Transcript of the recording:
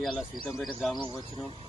ఇలా సీతంపేట గ్రామంకి వచ్చినాం.